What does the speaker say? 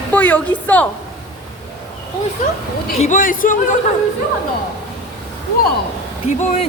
뭐 여기 있어. 어, 있어? 어디? 비버의 수영장. 수영한다. 우와. 비버의.